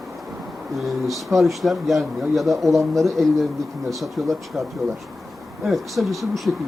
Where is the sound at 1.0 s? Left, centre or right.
Centre.